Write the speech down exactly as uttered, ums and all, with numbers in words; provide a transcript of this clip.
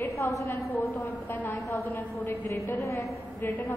Eight thousand and four, तो हमें पता है nine thousand and four एक ग्रेटर है, ग्रेटर।